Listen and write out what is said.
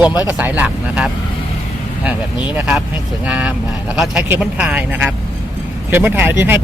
วมไว้กับสายหลักนะครับ แบบนี้นะครับให้สวยงามแล้วก็ใช้เคเบิล tie นะครับ cable tie ที่ให้